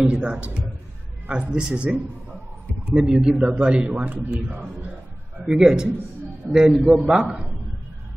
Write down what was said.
That as this is it, maybe you give the value you want to give, you get. Then go back.